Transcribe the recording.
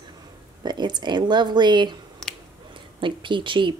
But it's a lovely, like peachy